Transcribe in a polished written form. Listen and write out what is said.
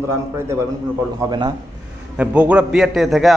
Run করে দিতে পারবেন, কোনো প্রবলেম হবে না। বগুড়া বিআরটিএ থেকে।